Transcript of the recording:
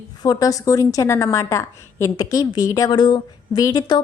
Photos గురించేనన్నమాట. ఇంతకీ వీడెవడు? వీడితో